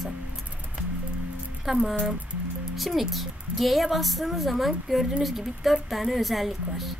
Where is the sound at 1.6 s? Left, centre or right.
Centre.